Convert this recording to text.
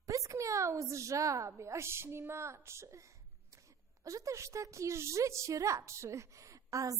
Pysk miał z żabia ślimaczy, że też taki żyć raczy, a.